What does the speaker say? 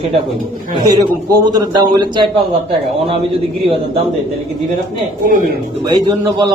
সেটা কইব। এরকম কবুতরের দাম হইলে 4-5 হাজার টাকা। আমি যদি গিরিবাজের দাম দেই তাহলে কি দিবেন আপনি? কোনোদিনও না। এই জন্য বললাম।